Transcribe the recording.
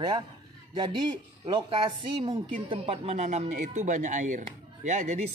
Ya. Jadi lokasi mungkin tempat menanamnya itu banyak air. Ya, jadi.